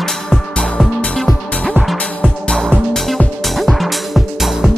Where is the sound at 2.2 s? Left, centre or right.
Centre.